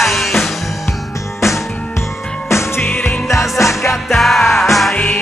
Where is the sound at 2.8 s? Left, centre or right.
Left.